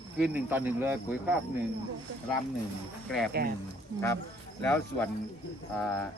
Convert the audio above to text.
คือ1 ต่อ 1เลยปุ๋ยคอกหนึ่งรำหนึ่งแกลบหนึ่งครับ แล้วส่วน